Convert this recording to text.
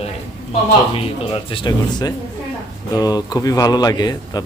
ছবি তোলার চেষ্টা করছে, তো খুবই ভালো লাগে।